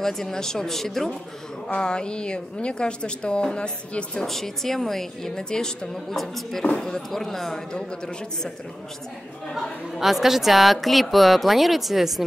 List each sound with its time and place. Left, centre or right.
0.0 s a woman's voice: centre
1.7 s a woman's voice: centre
4.3 s a woman's voice: centre
6.6 s a woman's voice: centre
9.9 s speech: centre